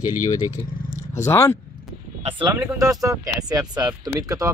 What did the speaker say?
के लिए वो देखें। हज़ान। अस्सलाम वालेकुम दोस्तों, कैसे आप सब? उम्मीद करता हूँ।